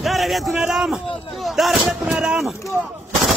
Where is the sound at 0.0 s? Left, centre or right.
Centre.